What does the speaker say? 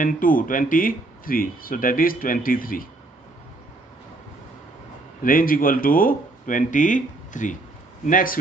And 2, 23. So that is 23. Range equal to 23. Next.